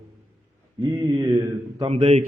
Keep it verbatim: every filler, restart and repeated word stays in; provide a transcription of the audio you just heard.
І там деякі.